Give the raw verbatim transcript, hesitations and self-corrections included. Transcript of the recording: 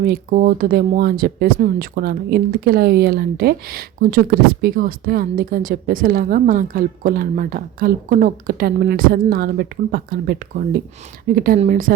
ఎక్కువ అవుతుందేమో అని చెప్పేసి నేను ఉంచుకున్నాను. ఎందుకు ఇలా వేయాలంటే కొంచెం క్రిస్పీగా వస్తాయి, అందుకని చెప్పేసి ఇలాగా మనం కలుపుకోవాలన్నమాట. కలుపుకుని ఒక టెన్ మినిట్స్ అది నానబెట్టుకుని పక్కన పెట్టుకోండి. మీకు టెన్ మినిట్స్.